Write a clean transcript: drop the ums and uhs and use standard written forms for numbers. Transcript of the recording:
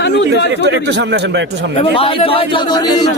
একটু সামনে আসেন ভাই, একটু সামনে আসেন।